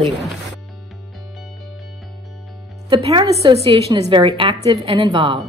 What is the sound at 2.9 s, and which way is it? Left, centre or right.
A woman's voice, centre.